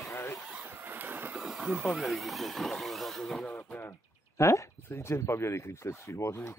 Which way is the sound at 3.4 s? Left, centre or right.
Left.